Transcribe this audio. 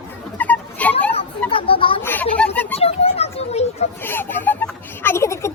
재현아, 진짜 너 나한테 그런 무슨 튜브나 주고 이거 진짜. 아니 근데 그.